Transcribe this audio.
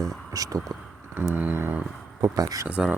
Штуку. По-перше, зараз.